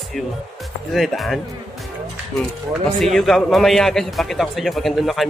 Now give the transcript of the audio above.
You. Dito tayo daan? I'll see you mamaya guys. Ipakita ko sa inyo pag nandun na kami.